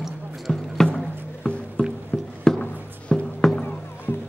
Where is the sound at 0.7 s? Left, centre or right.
Centre.